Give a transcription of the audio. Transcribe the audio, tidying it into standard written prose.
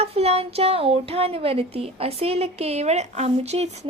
फुलांच्या ओठांवरती असेल केवळ आमुचेच.